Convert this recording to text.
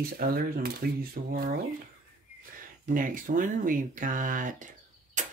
Others and please the world. Next one, we've got